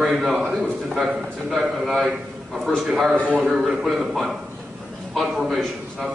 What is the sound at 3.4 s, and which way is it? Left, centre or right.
Speech, centre.